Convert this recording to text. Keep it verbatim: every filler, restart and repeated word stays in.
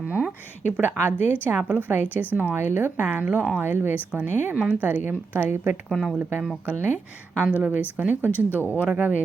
ఇప్పుడు అదే చేపలు ఫ్రై చేసిన ఆయిల్ ప్యాన్లో ఆయిల్ వేసుకొని మనం తరిగి తరిగి పెట్టుకున్న ఉల్లిపాయ ముక్కల్ని అందులో వేసుకొని కొంచెం దూరగా.